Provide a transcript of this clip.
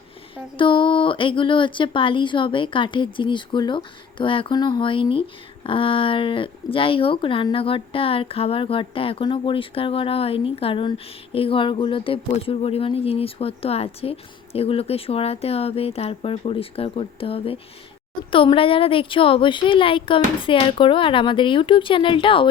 তো এগুলো হচ্ছে পালিশ হবে কাঠের জিনিসগুলো, তো এখনও হয়নি। আর যাই হোক, রান্নাঘরটা আর খাবার ঘরটা এখনও পরিষ্কার করা হয়নি, কারণ এই ঘরগুলোতে প্রচুর পরিমাণে জিনিসপত্র আছে, এগুলোকে সরাতে হবে, তারপর পরিষ্কার করতে হবে। তোমরা যারা দেখছো অবশ্যই like, comment, share করো, আর আমাদের ইউটিউব চ্যানেলটা।